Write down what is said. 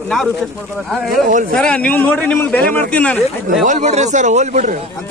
ಸರ ನೀವು ನೋಡ್ರಿ, ನಿಮ್ಗೆ ಬೆಲೆ ಮಾಡ್ತೀನಿ ನಾನು. ಹೋಲ್ ಬಿಡ್ರಿ ಸರ್, ಹೋಲ್ ಬಿಡ್ರಿ.